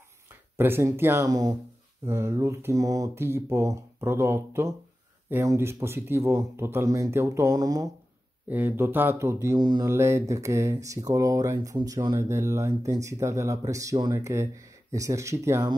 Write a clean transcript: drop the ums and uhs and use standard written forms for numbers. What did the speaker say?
Presentiamo l'ultimo tipo prodotto, è un dispositivo totalmente autonomo, è dotato di un LED che si colora in funzione della intensità della pressione che esercitiamo.